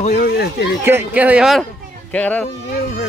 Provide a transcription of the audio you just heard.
¿Qué se llevaron? ¿Qué agarraron?